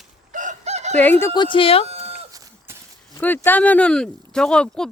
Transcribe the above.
그 앵두꽃이에요? 그걸 따면은 저거 꽃.